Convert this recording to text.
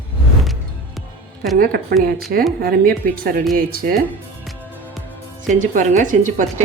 பாருங்கள், கட் பண்ணியாச்சு. அருமையாக பீட்சா ரெடி ஆயிடுச்சு. செஞ்சு பாருங்கள். செஞ்சு பார்த்துட்டு.